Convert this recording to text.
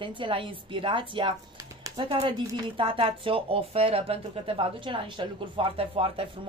Atenție la inspirația pe care divinitatea ți-o oferă, pentru că te va duce la niște lucruri foarte, foarte frumoase.